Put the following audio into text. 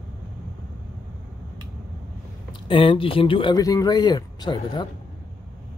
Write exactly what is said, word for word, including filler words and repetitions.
And you can do everything right here. Sorry about that.